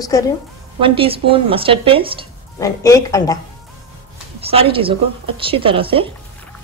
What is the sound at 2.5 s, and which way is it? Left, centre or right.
Speech, centre.